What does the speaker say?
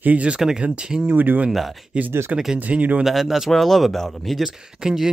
He's just going to continue doing that. He's just going to continue doing that. And that's what I love about him. He just continues.